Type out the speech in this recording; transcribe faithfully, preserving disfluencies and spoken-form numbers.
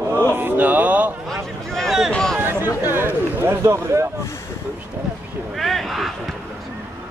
No. Też dobry.